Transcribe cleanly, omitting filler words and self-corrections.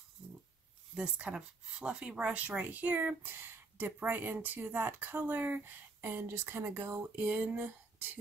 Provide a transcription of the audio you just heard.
this kind of fluffy brush right here, dip right into that color and just kind of go in to